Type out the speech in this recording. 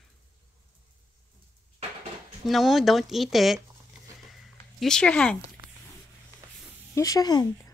No, don't eat it. Use your hand. Use your hand.